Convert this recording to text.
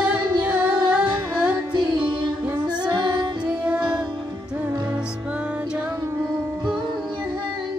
Hanyalah hati yang setia terus padamu.